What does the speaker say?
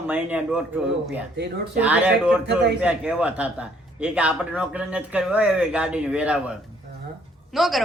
મહિને 150 રૂપિયા. તે 150 રૂપિયા ત્યારે 150 રૂપિયા કેવા થતા. એ કે આપણે નોકરી નથી કરવી હોય એવી ગાડીની વેરાવળ. હા. નો.